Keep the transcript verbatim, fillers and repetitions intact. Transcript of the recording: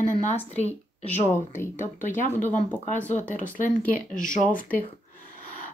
Мене настрій жовтий. Тобто я буду вам показувати рослинки жовтих.